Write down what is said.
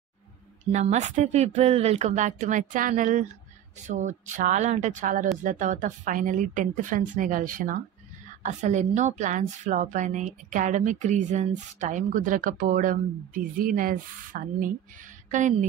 నమస్తే people, welcome back to my channel. So చాలా అంటే చాలా రోజుల తర్వాత ఫైనలీ 10th ఫ్రెండ్స్ని కలిసిన. అసలు ఎన్నో ప్లాన్స్ ఫ్లాప్ అయినాయి, academic reasons, time కుదరకపోవడం, బిజీనెస్ అన్నీ. కానీ.